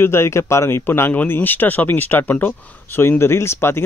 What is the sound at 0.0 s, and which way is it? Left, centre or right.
Speech, left.